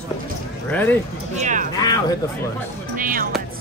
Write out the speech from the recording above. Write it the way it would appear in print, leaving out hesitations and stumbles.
Ready? Yeah. Now hit the flush. Now.